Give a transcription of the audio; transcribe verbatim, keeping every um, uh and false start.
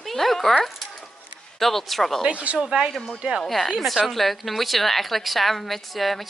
Leuk hoor. Double Trouble. Beetje zo'n wijde model. Zie je, met Ja, dat is ook leuk. Dan moet je dan eigenlijk samen met, uh, met